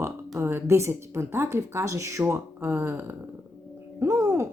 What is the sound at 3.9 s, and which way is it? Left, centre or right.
Speech, right.